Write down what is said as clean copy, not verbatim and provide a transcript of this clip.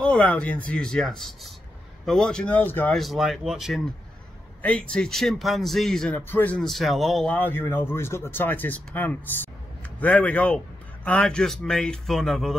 Or Audi enthusiasts. But watching those guys is like watching 80 chimpanzees in a prison cell all arguing over who's got the tightest pants. There we go. I've just made fun of other